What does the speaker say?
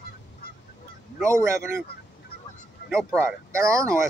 No revenue, no product. There are no